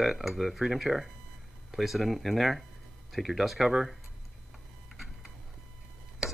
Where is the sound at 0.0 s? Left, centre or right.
Centre.